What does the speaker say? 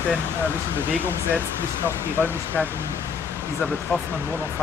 Sich in Bewegung setzt, nicht noch die Räumlichkeiten dieser betroffenen Wohnung.